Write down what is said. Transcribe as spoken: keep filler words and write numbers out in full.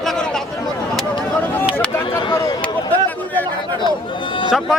সব।